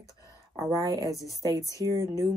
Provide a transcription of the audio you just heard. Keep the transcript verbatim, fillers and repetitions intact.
All right, as it states here, new.